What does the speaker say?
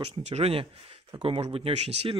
Потому что натяжение такое может быть не очень сильное.